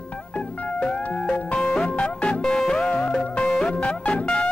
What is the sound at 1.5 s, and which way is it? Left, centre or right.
Music, left.